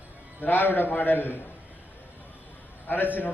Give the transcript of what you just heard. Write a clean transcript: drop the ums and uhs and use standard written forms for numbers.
திராவிட model அரசினுடைய.